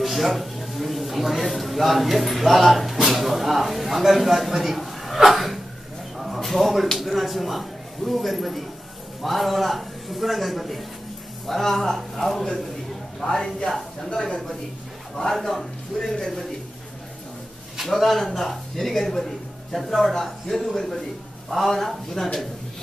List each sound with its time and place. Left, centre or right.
0.0 s a sound: centre
1.5 s speech: centre
6.1 s a sound: centre
6.5 s a man's voice: centre
13.7 s speech: centre
14.1 s speech: left
15.3 s a man's voice: centre
17.8 s a man's voice: centre